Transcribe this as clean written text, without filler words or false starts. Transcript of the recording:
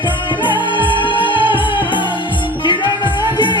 किरण.